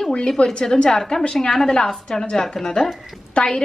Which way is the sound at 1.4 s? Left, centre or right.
Centre.